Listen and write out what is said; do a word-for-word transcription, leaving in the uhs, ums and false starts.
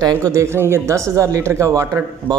Tank को देख रहे हैं, ये दस हज़ार लीटर का वाटर।